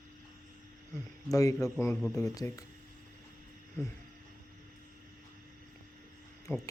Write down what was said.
बघ इकडं कोमल फोटो घेतो एक. ओके.